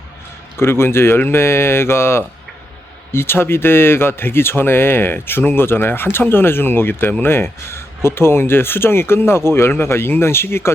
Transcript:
그리고 이제 열매가 2차 비대가 되기 전에 주는 거잖아요. 한참 전에 주는 거기 때문에 보통 이제 수정이 끝나고 열매가 익는 시기까지.